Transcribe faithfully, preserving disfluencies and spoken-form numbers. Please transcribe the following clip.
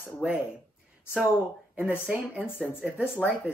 Way. So in the same instance, if this life is